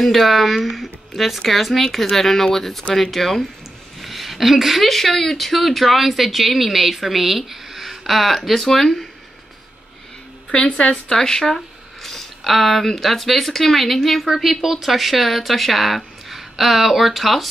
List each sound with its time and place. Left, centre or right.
0.0 s speech: centre
10.5 s speech: left
11.5 s a sound: centre
12.8 s speech: centre
14.2 s a woman's voice: centre